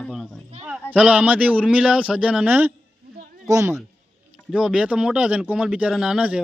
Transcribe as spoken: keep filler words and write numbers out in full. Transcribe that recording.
ચલો, આમાંથી ઉર્મિલા, સજ્જન અને કોમલ. જો બે તો મોટા છે ને કોમલ બિચારા નાના છે.